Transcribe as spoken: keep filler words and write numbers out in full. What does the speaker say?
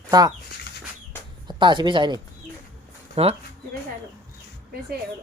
ตา ตาสิไปใส่นี่ ฮะ สิไปใส่ลูกไปเสะลูก.